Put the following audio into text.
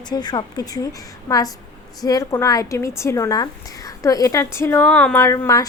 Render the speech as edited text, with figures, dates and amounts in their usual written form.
সব কিছুই, মাছের কোনো আইটেমই ছিল না। তো এটা ছিল আমার।